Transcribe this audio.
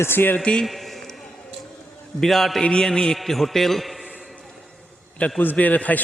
আর কি বিরাট এরিয়া নিয়ে একটি হোটেল। এটা কুচবিহারের 5